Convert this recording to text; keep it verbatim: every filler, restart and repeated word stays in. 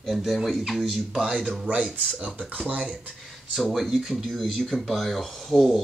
And then what you do is you buy the rights of the client. So what you can do is you can buy a whole